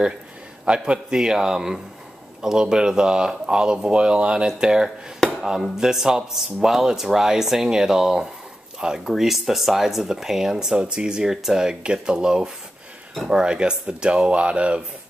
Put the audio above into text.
I put the a little bit of the olive oil on it there. This helps while it's rising. It'll grease the sides of the pan so it's easier to get the loaf, or I guess the dough, out of.